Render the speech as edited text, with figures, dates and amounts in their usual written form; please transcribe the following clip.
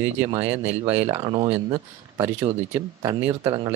അനുയോജ്യമായ നെൽവയലാണോ എന്ന് പരിശോധിച്ചും തണ്ണീർത്തടങ്ങളെ.